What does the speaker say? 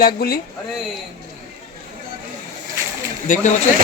ব্ল্যাকগুলি দেখতে পাচ্ছেন।